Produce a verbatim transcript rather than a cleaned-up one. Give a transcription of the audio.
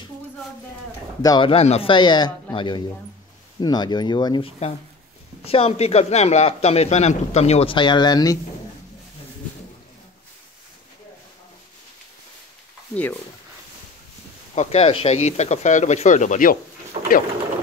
Húzott, de... De lenne a feje, nagyon jó. Nagyon jó, anyuskám. Sampikat nem láttam őt, mert nem tudtam nyolc helyen lenni. Jó. Ha kell, segítek a feldob, vagy földobod. Jó. Jó.